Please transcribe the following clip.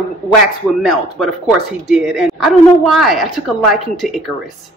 wax would melt, but of course he did. And I don't know why I took a liking to Icarus.